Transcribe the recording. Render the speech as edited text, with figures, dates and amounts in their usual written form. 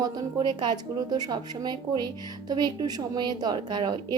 মতন করে কাজগুলো তো সবসময় করি, তবে একটু সময়ের দরকার হয়।